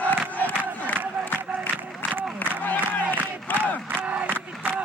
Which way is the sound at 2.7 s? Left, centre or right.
Left.